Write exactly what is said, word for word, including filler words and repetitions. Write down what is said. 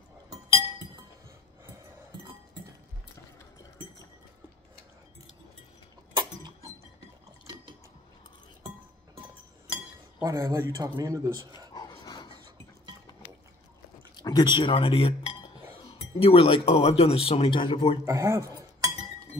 Why did I let you talk me into this? Get shit on, idiot. You were like, oh, I've done this so many times before. I have.